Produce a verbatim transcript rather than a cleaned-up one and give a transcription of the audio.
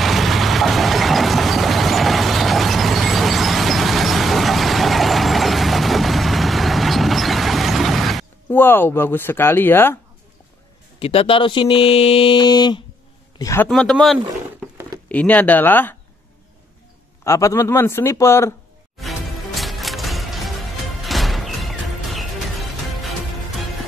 Wow, bagus sekali ya. Kita taruh sini. Lihat teman-teman. Ini adalah apa teman-teman? Sniper.